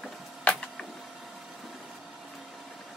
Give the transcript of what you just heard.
(no speech)